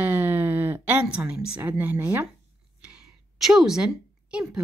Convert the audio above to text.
Antonyms عندنا هنايا chosen.